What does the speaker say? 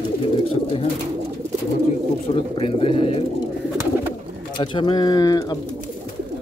ये देख सकते हैं, बहुत ही खूबसूरत परिंदे हैं ये। अच्छा, मैं अब।